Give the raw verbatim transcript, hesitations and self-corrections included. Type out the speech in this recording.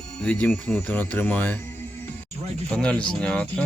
Відімкнути, вона тримає. Панель знята.